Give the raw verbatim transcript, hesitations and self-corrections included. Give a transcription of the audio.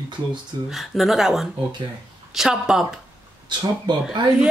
Close to. No, not that one. Okay. Chub Bub. Chub Bub. I